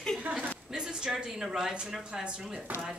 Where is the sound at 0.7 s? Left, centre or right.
Centre.